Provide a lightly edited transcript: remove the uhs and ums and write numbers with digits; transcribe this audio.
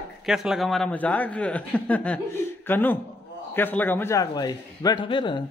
कैसा लगा हमारा मजाक? कन्नू कैसा लगा मजाक भाई? बैठो फिर।